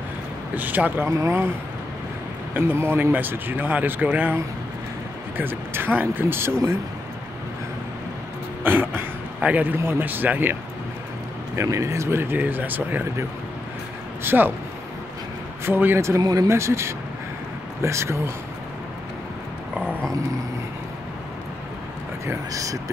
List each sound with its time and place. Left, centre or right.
0.6 s a man's voice: right
1.0 s speech: right
2.5 s a man's voice: right
5.4 s a man's voice: right
8.6 s a man's voice: right
11.5 s a man's voice: right
14.2 s a man's voice: right
15.6 s a man's voice: right
16.2 s speech: right
16.4 s speech: right
22.2 s speech: right